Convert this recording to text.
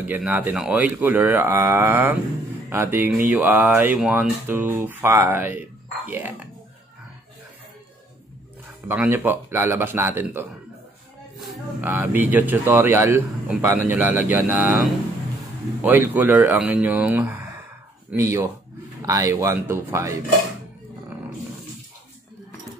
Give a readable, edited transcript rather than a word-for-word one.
Lagyan natin ng oil cooler ang ating Mio i 125. Yeah. Abangan nyo po, lalabas natin to. Video tutorial kung paano nyo lalagyan ng oil cooler ang inyong Mio i 125.